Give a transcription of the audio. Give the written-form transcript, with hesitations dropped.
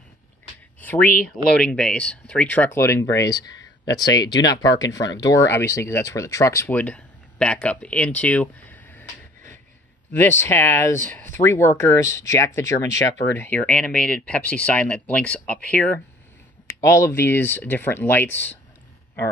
Three loading bays, three truck loading bays that say do not park in front of door, obviously, because that's where the trucks would back up into. This has three workers, Jack the German Shepherd, your animated Pepsi sign that blinks up here. All of these different lights are